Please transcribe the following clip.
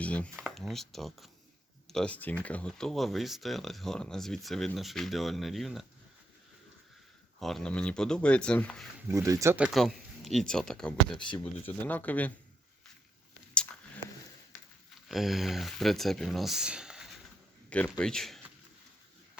Ось так. Та стінка готова, вистоялась гарно. Звідси видно, що ідеально рівна. Гарно, мені подобається. Буде і ця така, і ця така буде. Всі будуть одинакові. В прицепі у нас кирпич.